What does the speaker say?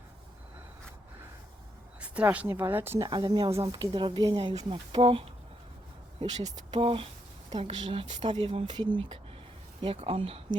Strasznie waleczny, ale miał ząbki do robienia, już ma po. Już jest po. Także wstawię Wam filmik, jak on miał.